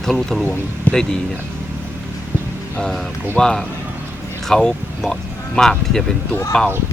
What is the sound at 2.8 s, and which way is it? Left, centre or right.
Speech, centre.